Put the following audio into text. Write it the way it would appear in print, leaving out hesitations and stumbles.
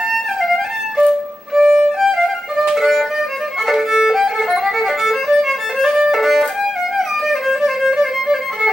(no speech)